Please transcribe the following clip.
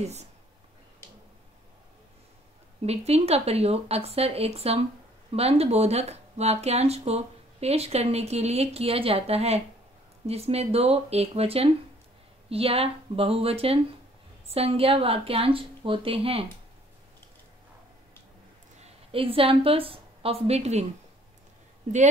Between का प्रयोग अक्सर एक संबंध बोधक वाक्यांश को पेश करने के लिए किया जाता है जिसमें दो एकवचन या बहुवचन संज्ञा वाक्यांश होते हैं। Examples of between. There